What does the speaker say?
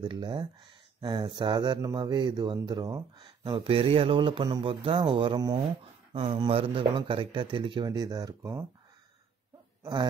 இல்லை, சாதாரணமாகவே இது வந்துடும். நம்ம பெரிய அளவில் பண்ணும்போது தான் உரமும் மருந்துகளும் கரெக்டாக தெளிக்க வேண்டியதாக இருக்கும்.